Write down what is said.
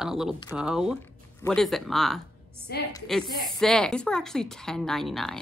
On a little bow. What is it, Ma? Sick. It's sick. These were actually $10.99.